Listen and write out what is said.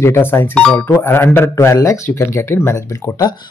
Data Sciences also under 12 lakhs you can get in management quota.